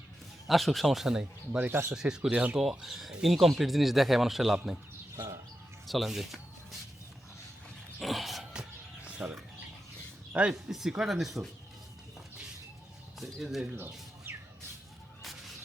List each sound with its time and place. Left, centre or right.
0.4 s speech: centre
1.2 s speech: right
1.9 s speech: centre
2.3 s speech: centre
2.6 s speech: centre
5.1 s bird: right
5.8 s music: centre
7.9 s dog: centre
9.0 s bird: centre
10.5 s speech: centre
13.1 s speech: centre
13.7 s a sound: right
15.2 s whip: centre